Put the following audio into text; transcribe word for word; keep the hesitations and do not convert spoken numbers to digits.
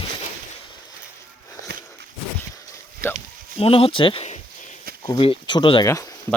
এটা মনে হচ্ছে খুবই ছোট জায়গা।